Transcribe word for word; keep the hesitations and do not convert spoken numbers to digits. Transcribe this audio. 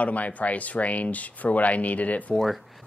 Out of my price range for what I needed it for.